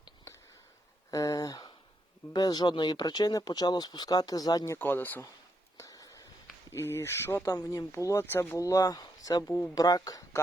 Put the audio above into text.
Без жодної причини почало спускати заднє колесо. І що там в нім було? Це був брак.